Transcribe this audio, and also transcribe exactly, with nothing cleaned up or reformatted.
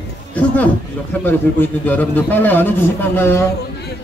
크고 이렇게 한 마리 들고 있는데 여러분들 팔로우 안 해주실 건가요?